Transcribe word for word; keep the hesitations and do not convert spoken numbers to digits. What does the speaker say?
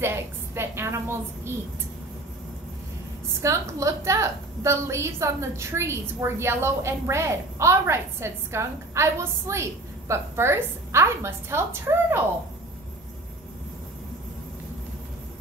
Insects that animals eat. Skunk looked up. The leaves on the trees were yellow and red. All right, said Skunk, I will sleep. But first, I must tell Turtle.